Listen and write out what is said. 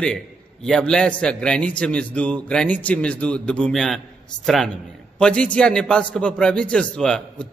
Является границей между двумя странами. Позиция непальского правительства.